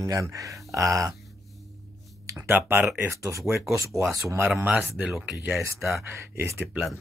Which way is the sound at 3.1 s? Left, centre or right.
Right.